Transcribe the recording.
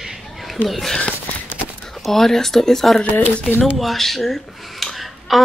Look, all that stuff is out of there. It's in the washer.